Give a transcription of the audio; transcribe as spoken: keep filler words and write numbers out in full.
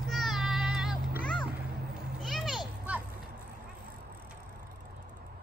Go. No. Amy. What?